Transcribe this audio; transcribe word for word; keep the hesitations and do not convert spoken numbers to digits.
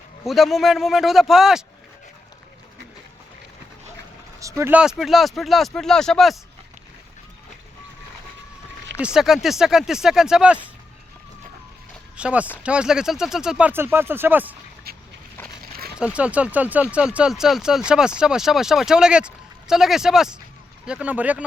उद्या movement, movement उद्या fast. Speed लाव, स्पीड लाव, स्पीड लाव, स्पीड लाव. शबास. तीस सेकंद, तीस सेकंद, तीस सेकंद. शबास, शबास. ठेवायचं लगेच. चल चल चल चल, पार चल, पार चल. शबास. चल चल चल चल चल चल चल चल चल. शबास, शबास, शबास, शबास. ठेव लगेच, चल लगेच. शबास. एक नंबर, एक नंबर.